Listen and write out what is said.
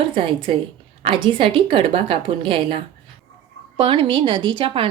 जायचंय आजीसाठी कडबा कापून घ्यायला. पण मी नदीच्या पाण्यात.